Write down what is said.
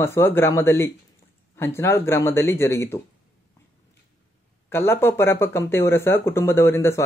ಸ್ವಗ್ರಾಮದಲ್ಲಿ ಹಂಚನಾಳ್ ಗ್ರಾಮದಲ್ಲಿ ಜರುಗಿತು. ಕಲ್ಲಪ್ಪ ಪರಪ್ಪ ಕಮ್ತೆಯವರ ಸಹ ಕುಟುಂಬದವರಿಂದ.